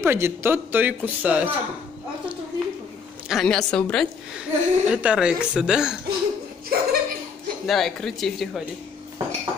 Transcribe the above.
Выпадет, тот то и кусает. А мясо убрать? Это Рекса, да? Давай, крути, Григорий.